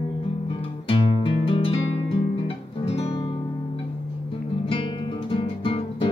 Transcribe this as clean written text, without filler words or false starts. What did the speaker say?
(no speech)